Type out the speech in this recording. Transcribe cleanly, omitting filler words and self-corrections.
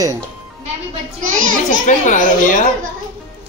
मैं भी बच्ची हूँ। सस्पेंस बना रहा भैया।